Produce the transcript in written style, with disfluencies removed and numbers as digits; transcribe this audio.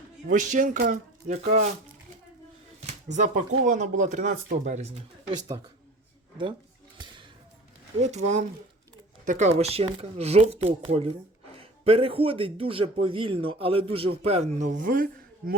Вощинка, яка запакована була 13 березня. Ось так. Да? От вам така вощинка жовтого кольору. Переходить дуже повільно, але дуже впевнено в